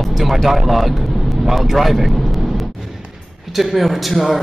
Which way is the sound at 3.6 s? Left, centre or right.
Centre.